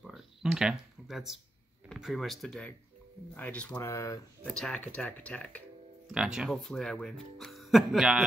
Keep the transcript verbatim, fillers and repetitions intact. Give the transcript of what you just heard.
Part. Okay. Like that's pretty much the deck. I just want to attack, attack, attack. Gotcha. And hopefully I win. Got.